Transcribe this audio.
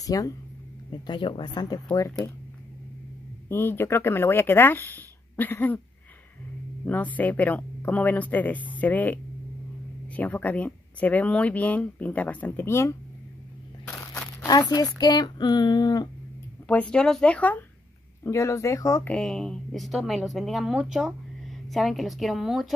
El tallo bastante fuerte. Y yo creo que me lo voy a quedar. No sé, pero como ven ustedes, se ve, si enfoca bien, se ve muy bien, pinta bastante bien. Así es que, pues yo los dejo. Yo los dejo, que Diosito me los bendiga mucho. Saben que los quiero mucho.